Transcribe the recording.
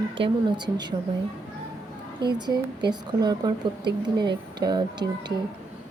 কেমন আছেন সবাই? এই যে পেজ খোলার পর প্রত্যেক দিনের একটা ডিউটি।